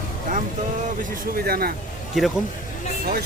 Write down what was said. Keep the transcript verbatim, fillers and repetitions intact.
দাম তো বেশি সুবিধা না। কিরকম? ছয়শো।